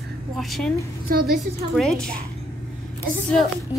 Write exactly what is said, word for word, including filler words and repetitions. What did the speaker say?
Watching. So this is how bridge. We made that. This is So.